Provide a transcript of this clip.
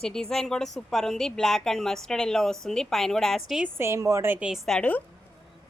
Design కూడా super ఉంది. Black and mustard yellow వస్తుంది. పైన కూడా యాస్టీ సేమ్ బార్డర్ అయితే ఇస్తాడు.